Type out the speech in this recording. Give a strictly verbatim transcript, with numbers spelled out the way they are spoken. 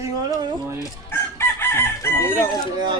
Nga lang yun. Hindi na kung pinaya.